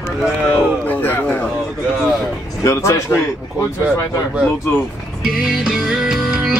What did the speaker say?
Oh, God. You got a touchscreen. Bluetooth right there. Bluetooth.